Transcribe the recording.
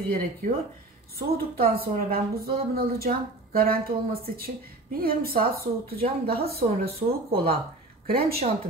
Gerekiyor. Soğuduktan sonra ben buzdolabına alacağım. Garanti olması için bir yarım saat soğutacağım. Daha sonra soğuk olan krem şanti.